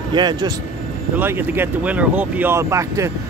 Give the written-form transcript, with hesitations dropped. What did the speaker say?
Yeah, just delighted to get the winner. Hope you all backed it.